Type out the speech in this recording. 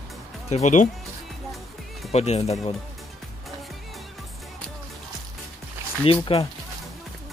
Chceš vodu? Poď ideme dať vodu. Slivka.